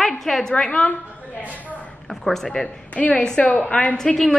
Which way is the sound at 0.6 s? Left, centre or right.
Left.